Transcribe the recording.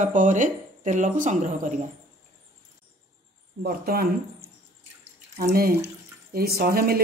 ପରେ ତେଲକୁ ସଂଗ୍ରହ କରିବା। ବର୍ତ୍ତମାନ ଆମେ ଏଇ 100 ମିଲି।